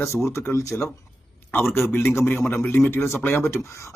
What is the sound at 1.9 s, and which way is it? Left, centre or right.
Speech, left.